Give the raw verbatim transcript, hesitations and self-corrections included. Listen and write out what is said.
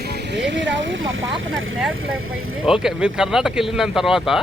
ఏమీ రావు. మా పాప నాకు నేర్పలేకపోయింది. ఓకే, మీరు కర్ణాటక వెళ్ళిన దాని తర్వాత.